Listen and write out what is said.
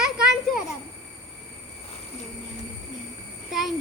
കാണിച്ചു തരാം. Thank.